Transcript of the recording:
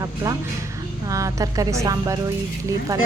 ಹಪ್ಪಳ, ತರಕಾರಿ ಸಾಂಬಾರು, ಇಡ್ಲಿ, ಪಲ್ಯ.